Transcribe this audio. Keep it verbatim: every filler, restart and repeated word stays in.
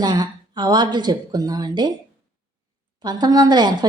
అవార్డులు చెప్పుకుందామండి. పంతొమ్మిది వందల ఎనభై.